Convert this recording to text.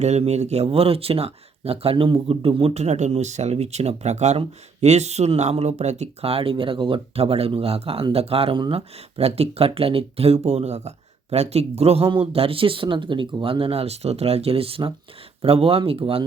బిడ్డల మీదకి ఎవరు వచ్చినా నా కన్ను గుడ్డు ముట్టినట్టు నువ్వు సెలవిచ్చిన ప్రకారం యేసు నామములో ప్రతి కాడి విరగొట్టబడను గాక. అంధకారమున్న ప్రతి కట్లని తెగిపోవును గాక. ప్రతి గృహము దర్శిస్తున్నందుకు నీకు వందనాలు, స్తోత్రాలు చెల్లిస్తున్నా ప్రభువా. మీకు.